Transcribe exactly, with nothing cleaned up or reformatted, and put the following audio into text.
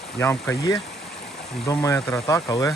Ямка є до метра, так, але.